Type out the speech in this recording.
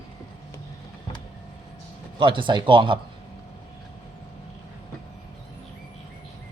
ก็จะใส่กรองครับ